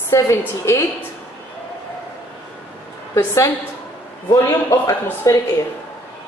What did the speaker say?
78% volume of atmospheric air.